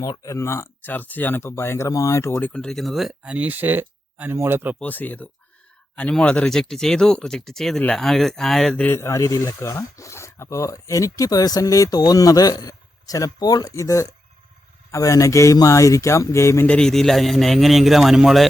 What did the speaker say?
എന്ന ചർച്ചയാണ് ഇപ്പോൾ ഭയങ്കരമായിട്ട് ഓടിക്കൊണ്ടിരിക്കുന്നത്. അനീഷ് അനുമോളെ പ്രപ്പോസ് ചെയ്തു, അനുമോൾ അത് റിജക്റ്റ് ചെയ്തു, റിജക്റ്റ് ചെയ്തില്ല, ആ രീതിയിൽ നിൽക്കുകയാണ്. അപ്പോൾ എനിക്ക് പേഴ്സണലി തോന്നുന്നത് ചിലപ്പോൾ ഇത് പിന്നെ ഗെയിമായിരിക്കാം. ഗെയിമിന്റെ രീതിയിൽ എങ്ങനെയെങ്കിലും അനുമോളെ.